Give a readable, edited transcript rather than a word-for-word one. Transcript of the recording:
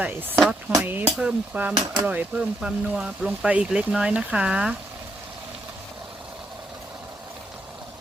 ส่ซอสหอยเพิ่มความอร่อยเพิ่มความนัวลงไปอีกเล็กน้อยนะคะ